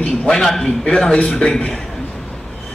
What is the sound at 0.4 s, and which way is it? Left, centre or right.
A man's voice, centre.